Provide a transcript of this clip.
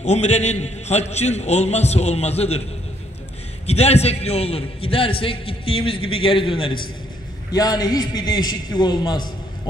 Umrenin, haccın olmazsa olmazıdır. Gidersek ne olur? Gidersek gittiğimiz gibi geri döneriz. Yani hiçbir değişiklik olmaz.